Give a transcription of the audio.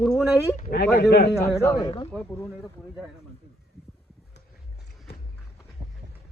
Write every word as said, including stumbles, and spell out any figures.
પૂરવું નહીં. કોઈ જરૂર નહીં હવે, હેડો હવે. કોઈ પૂરવું નહીં તો પૂરી જાય એના મનથી.